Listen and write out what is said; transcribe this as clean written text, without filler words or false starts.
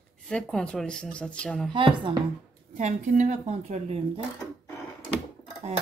Siz hep kontrollüsünüz Hatice Hanım. Her zaman temkinli ve kontrollüyümdür.